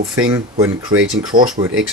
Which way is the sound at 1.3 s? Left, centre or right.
Right.